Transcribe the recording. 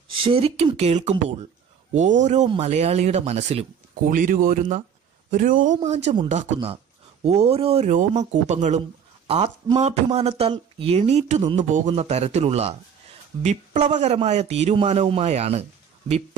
ശരിക്കും കേൾക്കുമ്പോൾ ഓരോ മലയാളിയുടെ മനസ്സിലും കുളിരുകോരുന്ന, രോമാഞ്ചമുണ്ടാക്കുന്ന, ഓരോ രോമകൂപങ്ങളും ആത്മാഭിമാനത്താൽ എണീറ്റു നിന്നു പോകുന്ന തരത്തിലുള്ള വിപ്ലവകരമായ തീരുമാനവുമായാണ്.